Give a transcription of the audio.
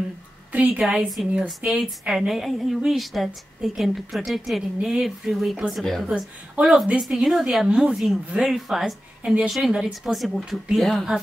Three guys in your states, and I wish that they can be protected in every way possible, because all of these things, you know, they are moving very fast and they are showing that it's possible to build.